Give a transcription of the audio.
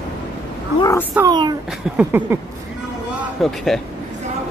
World Star! Okay.